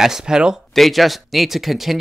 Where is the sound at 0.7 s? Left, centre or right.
Centre.